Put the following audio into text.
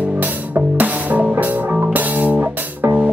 (no speech)